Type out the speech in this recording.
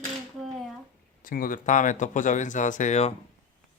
누구야? 친구들 다음에 또 보자고 인사하세요.